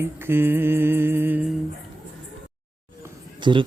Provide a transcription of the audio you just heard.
திரு.